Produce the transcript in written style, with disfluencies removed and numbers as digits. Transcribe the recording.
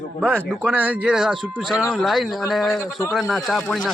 બસ દુકાને જે છૂટું ચલણ લાવીને અને છોકરાને ચા પાણી.